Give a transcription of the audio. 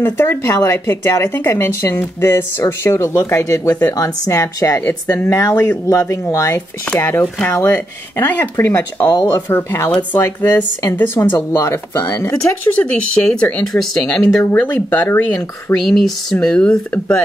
And the third palette I picked out, I think I mentioned this or showed a look I did with it on Snapchat. It's the Mally Loving Life Shadow Palette, and I have pretty much all of her palettes like this, and this one's a lot of fun. The textures of these shades are interesting. I mean, they're really buttery and creamy smooth, but